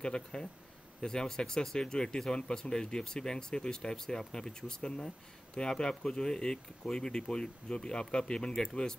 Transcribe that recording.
कर रखा है। जैसे यहाँ सक्सेस रेट जो 87% HDFC bank से है, तो इस टाइप से आपको यहाँ पे चूज़ करना है। तो यहाँ पे आपको जो है एक कोई भी डिपॉजिट जो भी आपका पेमेंट गेटवे।